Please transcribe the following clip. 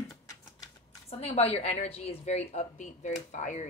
Something about your energy is very upbeat, very fiery.